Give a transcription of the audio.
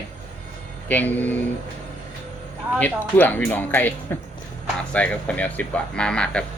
แกง เห็ดเฟืองพี่น้องไข่ ใส่กับข้าวเหนียว10 บาทมามากครับ